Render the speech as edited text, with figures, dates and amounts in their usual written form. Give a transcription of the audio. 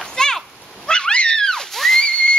Set.